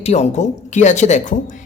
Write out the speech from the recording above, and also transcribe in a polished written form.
একটি অঙ্ক কি আছে দেখো।